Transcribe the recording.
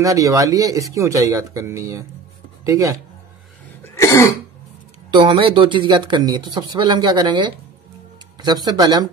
मीनार ये वाली है, इसकी ऊंचाई ज्ञात करनी है। ठीक है, तो हमें दो चीज ज्ञात करनी है। तो सबसे पहले हम क्या करेंगे, सबसे पहले हम